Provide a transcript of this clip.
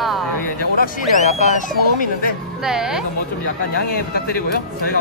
여기 이제 오락실에 약간 소음이 있는데 네. 그래서 뭐 좀 약간 양해 부탁드리고요. 저희가.